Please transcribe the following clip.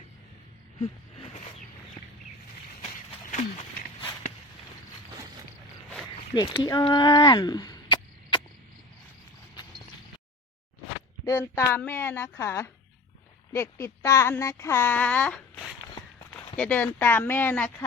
เด็กขี้อ้อน เดินตามแม่นะคะ เด็กติดตามนะคะ จะเดินตามแม่นะคะ